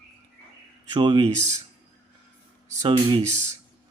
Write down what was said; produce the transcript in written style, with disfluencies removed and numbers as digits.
24, 26.